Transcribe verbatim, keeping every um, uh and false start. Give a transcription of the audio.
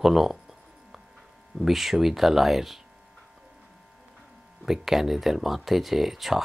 কোনো বিশ্ববিদ্যালয়ের বিজ্ঞানীদের মতে যে ছ।